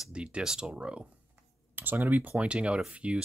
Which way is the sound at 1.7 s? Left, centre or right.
Right.